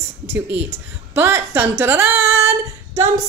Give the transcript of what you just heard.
To eat. But dun dun dun dun,